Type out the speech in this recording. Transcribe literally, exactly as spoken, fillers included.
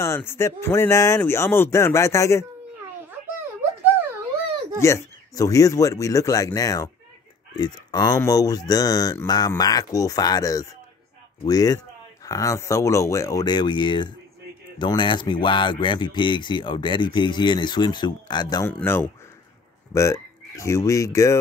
On step twenty-nine, we almost done, right, Tiger? Yes. So here's what we look like now. It's almost done. My microfighters with Han Solo. Where, oh, there he is. Don't ask me why Grampy Pig's here or Daddy Pig's here in his swimsuit. I don't know. But here we go.